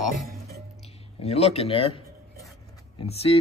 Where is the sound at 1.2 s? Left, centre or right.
Left.